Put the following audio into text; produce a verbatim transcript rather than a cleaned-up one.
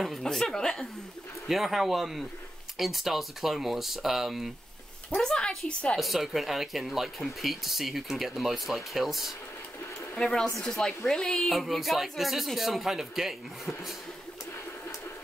I've still got it. You know how um, in Star Wars: The Clone Wars, um, What does that actually say? Ahsoka and Anakin like compete to see who can get the most like kills. And everyone else is just like, really? Everyone's like, this isn't some kind of game.